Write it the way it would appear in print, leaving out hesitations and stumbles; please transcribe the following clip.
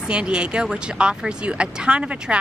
San Diego, which offers you a ton of attractions.